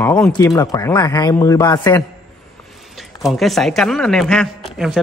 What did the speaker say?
Mỏ con chim là khoảng là 23 cm. Còn cái sải cánh anh em ha, em sẽ.